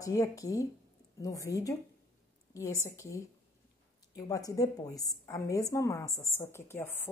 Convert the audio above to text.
Bati aqui no vídeo e esse aqui eu bati depois. A mesma massa, só que aqui a